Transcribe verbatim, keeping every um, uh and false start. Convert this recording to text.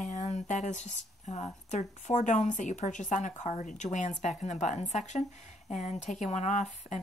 And that is just uh, third, four domes that you purchase on a card at Joann's back in the button section, and taking one off and